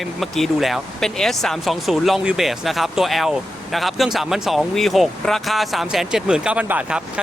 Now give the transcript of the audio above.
เมื่อกี้ดูแล้วเป็น S 320 Long Wheelbase นะครับ ตัว L นะครับ เครื่อง 3002 V6 ราคา 379,000 บาทครับ